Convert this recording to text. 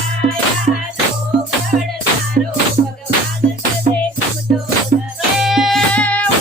કાયાનો ઘડનારો ભગવાન તને ગમતો નથી.